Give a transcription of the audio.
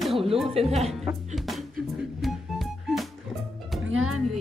走路现在。你看你的。